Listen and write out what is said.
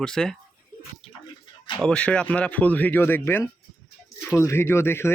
করছে। অবশ্যই আপনারা ফুল ভিডিও দেখবেন, ফুল ভিডিও দেখলে।